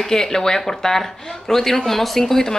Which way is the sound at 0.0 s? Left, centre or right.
Centre.